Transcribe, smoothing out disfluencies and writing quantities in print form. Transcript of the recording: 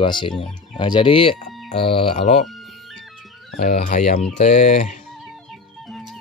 Situasinya. Nah, jadi alo hayam teh.